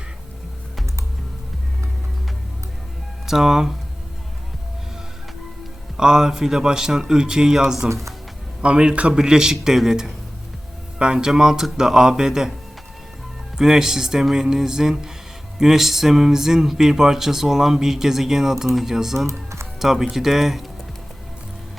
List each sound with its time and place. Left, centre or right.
3.2 s speech: centre
6.0 s speech: centre
8.6 s speech: right
13.6 s speech: centre
19.3 s speech: right
19.8 s speech: centre